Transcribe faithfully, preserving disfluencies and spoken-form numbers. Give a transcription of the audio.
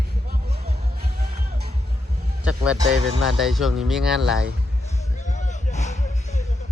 จักวัดใดเป็นบ้านใดช่วงนี้มีงานหลาย